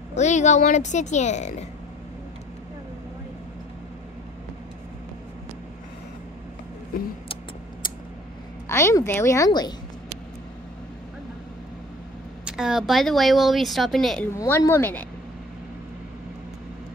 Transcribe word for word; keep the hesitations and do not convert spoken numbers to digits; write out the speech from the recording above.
We got one obsidian. I am very hungry. Uh, by the way, we'll be stopping it in one more minute.